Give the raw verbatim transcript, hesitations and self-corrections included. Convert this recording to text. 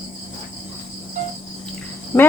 แม่